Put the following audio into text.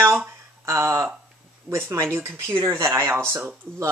Now, with my new computer that I also love.